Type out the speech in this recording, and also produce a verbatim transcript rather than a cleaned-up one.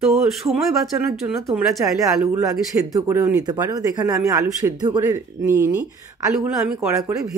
তো সময় বাঁচানোর জন্য তোমরা চাইলে আলুগুলো আগে সেদ্ধ করেও নিতে পারো। এখানে আমি আলু সেদ্ধ করে নিয়ে নিই, আলুগুলো আমি কড়া করে।